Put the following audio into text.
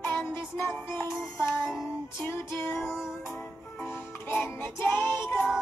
And there's nothing fun to do. Then the day goes.